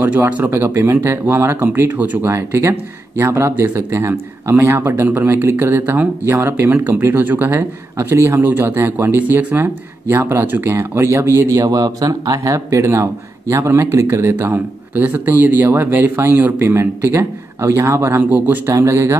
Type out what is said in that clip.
और जो 800 रुपये का पेमेंट है वो हमारा कंप्लीट हो चुका है। ठीक है, यहाँ पर आप देख सकते हैं। अब मैं यहाँ पर डन पर मैं क्लिक कर देता हूँ। ये हमारा पेमेंट कंप्लीट हो चुका है। अब चलिए हम लोग जाते हैं CoinDCX में। यहाँ पर आ चुके हैं और अब ये दिया हुआ option I have paid now, यहाँ पर मैं क्लिक कर देता हूँ। तो देख सकते हैं ये दिया हुआ है verifying your payment. ठीक है, अब यहाँ पर हमको कुछ टाइम लगेगा।